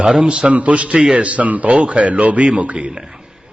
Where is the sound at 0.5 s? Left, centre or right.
Right.